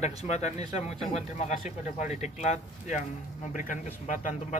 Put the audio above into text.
Pada kesempatan ini saya mengucapkan terima kasih pada Balai Diklat yang memberikan kesempatan tempat.